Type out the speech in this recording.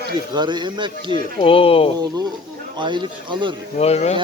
Karı emekli. Oo. Oğlu aylık alır. Vay be.